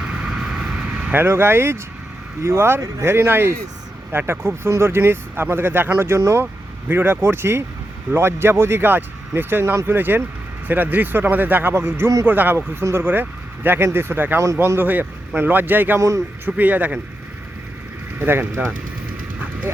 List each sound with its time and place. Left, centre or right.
0.0 s vehicle: centre
1.1 s speech: right
6.4 s speech: right
12.5 s speech: right
14.3 s speech: right
14.8 s speech: right
16.0 s speech: right
16.5 s speech: right
18.2 s speech: right